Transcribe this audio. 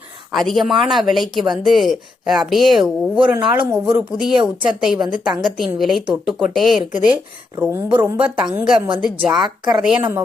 அதிகமான விலைக்கு வந்து அப்படியே ஒவ்வொரு நாளும் ஒவ்வொரு புதிய உச்சத்தை வந்து தங்கத்தின் விலை தொட்டுக்கொண்டே இருக்குது. ரொம்ப ரொம்ப தங்கம் வந்து ஜாக்கிரதையா நம்ம.